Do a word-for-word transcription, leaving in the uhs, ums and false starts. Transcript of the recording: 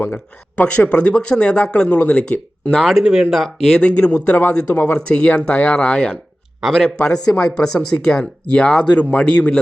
പക്ഷേ പ്രതിപക്ഷ നേതാക്കൾ എന്നുള്ള നിലയ്ക്ക് നാടിന് വേണ്ട ഏതെങ്കിലും ഉത്തരവാദിത്വം അവർ ചെയ്യാൻ തയ്യാറായാൽ അവരെ പരസ്യമായി പ്രശംസിക്കാൻ യാതൊരു മടിയുമില്ല.